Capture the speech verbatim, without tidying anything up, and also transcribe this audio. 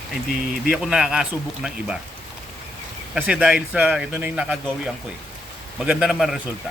Hindi, hindi ako nakakasubok ng iba. Kasi dahil sa ito na yung nakagawian ko eh. Maganda naman resulta.